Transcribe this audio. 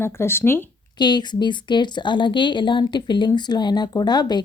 క్రష్ని cakes, biscuits అలాగే ఎలాంటి ఫిల్లింగ్స్లో అయినా కూడా బేక్.